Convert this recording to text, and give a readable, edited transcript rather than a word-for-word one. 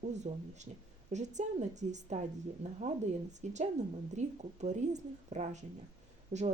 У зовнішнє. Життя на цій стадії нагадує нескінченну мандрівку по різних враженнях.